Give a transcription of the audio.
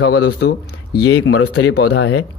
होगा दोस्तों, ये एक मरुस्थलीय पौधा है।